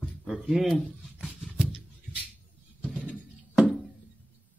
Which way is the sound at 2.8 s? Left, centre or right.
Right.